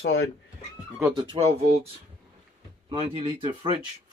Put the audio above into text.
Side, we've got the 12 volt 90 liter fridge.